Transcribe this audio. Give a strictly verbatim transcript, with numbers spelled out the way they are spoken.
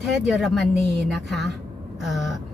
เทศเยอรมนีนะคะเอ่อ